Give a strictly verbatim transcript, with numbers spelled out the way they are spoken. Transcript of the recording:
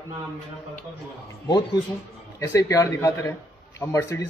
बहुत खुश हूँ, ऐसे ही प्यार दिखाते रहे। अब मर्सिडीज।